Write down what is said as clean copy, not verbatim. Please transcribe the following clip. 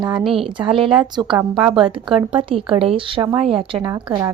झालेल्या चुकांबाबत गणपतीकडे क्षमायाचना करावी.